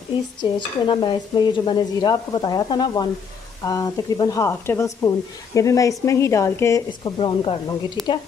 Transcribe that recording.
इस स्टेज पे ना मैं इसमें ये जो मैंने ज़ीरा आपको बताया था ना तकरीबन half table spoon, ये भी मैं इसमें ही डाल के इसको ब्राउन कर लूँगी, ठीक है।